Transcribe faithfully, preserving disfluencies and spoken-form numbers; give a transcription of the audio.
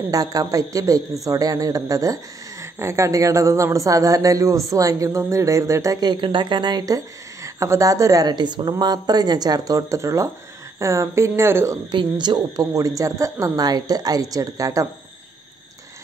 ഉണ്ടാക്കാൻ പറ്റിയ ബേക്കിംഗ് സോഡയാണ് ഇടേണ്ടത്. കണ്ണി കണ്ടത് നമ്മൾ സാധാരണ ലൂസ് വാങ്ങിക്കുന്നൊന്നും ഇടരുത് കേട്ടോ കേക്ക് ഉണ്ടാക്കാനായിട്ട്. അപ്പോൾ അതൊരു അര ടീസ്പൂൺ മാത്രമേ ഞാൻ ചേർത്ത് കൊടുത്തിട്ടുള്ളൂ. പിന്നെ ഒരു പിഞ്ച് ഉപ്പും കൂടി ചേർത്ത് നന്നായിട്ട് അരിച്ചെടുക്കാം കേട്ടോ.